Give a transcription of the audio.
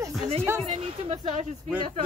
And then he's gonna need to massage his feet after.